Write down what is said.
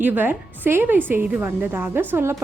இவர் சேவை செய்து வந்ததாக.